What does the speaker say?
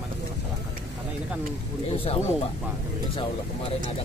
Masyarakat. Karena ini kan untuk umum, Insya Allah, Pak. Insya Allah kemarin ada.